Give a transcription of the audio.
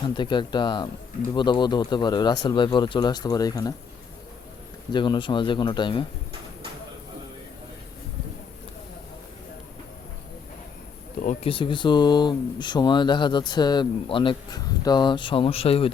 এখান থেকে একটা বিপদ আপদ হতে পারে, রাসেল ভাইপারও চলে আসতে পারে এখানে যে কোনো সময় যে কোনো টাইমে। তো কিছু কিছু সময় দেখা যাচ্ছে অনেকটা সমস্যাই হইতে।